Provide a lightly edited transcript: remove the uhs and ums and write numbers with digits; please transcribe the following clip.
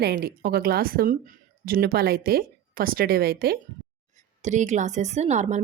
ఒక గ్లాసు జున్ను పాలు అయితే ఫస్ట్ డే అయితే 3 గ్లాసెస్ నార్మల్.